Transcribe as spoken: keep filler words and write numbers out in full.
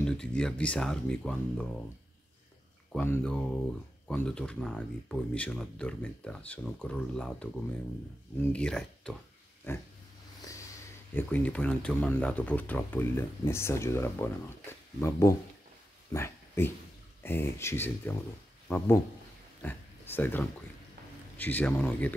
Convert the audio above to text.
Di avvisarmi quando, quando, quando tornavi. Poi mi sono addormentato, sono crollato come un, un ghiretto, eh? E quindi poi non ti ho mandato purtroppo il messaggio della buonanotte. Vabbò, beh, eh, eh, ci sentiamo dopo. Vabbò, eh, stai tranquillo, ci siamo noi che